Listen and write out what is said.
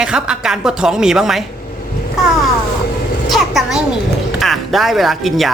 ครับ อาการปวดท้องมีบ้างไหม ก็ แทบจะไม่มีเลย อ่ะ ได้เวลากินยา